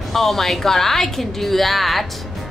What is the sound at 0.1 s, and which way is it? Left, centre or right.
A woman's voice, centre.